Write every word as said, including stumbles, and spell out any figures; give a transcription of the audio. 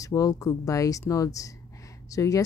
Well cooked, but it's not. So you just.